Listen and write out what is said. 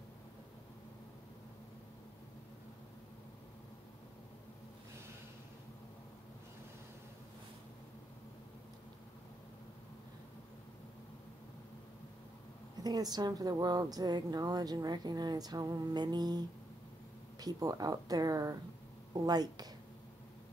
I think it's time for the world to acknowledge and recognize how many people out there like.